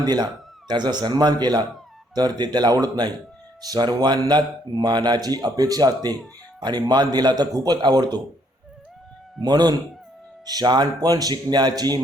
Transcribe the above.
दिला, त्याचा सन्मान केला तर ते त्याला आवडत नाही. सर्वांनाच मानाची अपेक्षा असते आणि मान दिला तर खूपच आवडतो. म्हणून शहाणपण शिकण्याची.